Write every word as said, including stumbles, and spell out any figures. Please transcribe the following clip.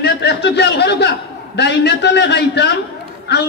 একটু খেয়াল করো, ডাইনে তনে খাইতাম।